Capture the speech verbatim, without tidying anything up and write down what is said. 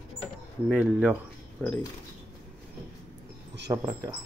Melhor. Pera aí. Puxar pra cá.